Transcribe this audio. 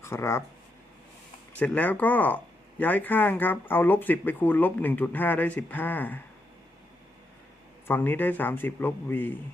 ครับ เสร็จแล้วก็ย้ายข้างครับ เอาลบ10ไปคูณลบ1.5 ได้ 15 ฝั่งนี้ได้ 30 ลบ v